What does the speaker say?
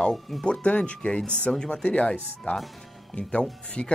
importante, que é a edição de materiais, tá? Então fica